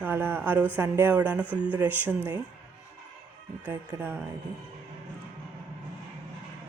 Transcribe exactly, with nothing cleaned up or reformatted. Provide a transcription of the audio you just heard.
చాలా ఆ రోజు సండే అవడానికి ఫుల్ రష్ ఉంది. ఇంకా ఇక్కడ ఇది.